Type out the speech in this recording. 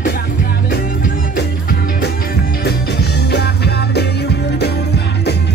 Rock Robin. Rock Robin, yeah, you really gonna rock.